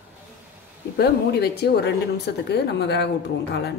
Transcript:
இப்போ மூடி வச்சு ஒரு 2 நிமிஷத்துக்கு நம்ம வேக விட்ருவோம் காளான்.